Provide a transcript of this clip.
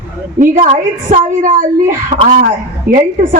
ಈಗ 5,000 ಅಲ್ಲಿ 8.